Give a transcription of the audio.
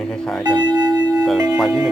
คล้ายๆกัน แต่ไฟที่